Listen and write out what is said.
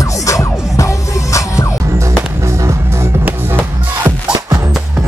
Everybody.